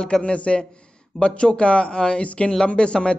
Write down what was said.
करने से बच्चों का स्किन लंबे समय।